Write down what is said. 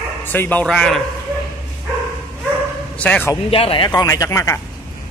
Si bao ra nè. Xe khủng giá rẻ, con này chặt mắt à.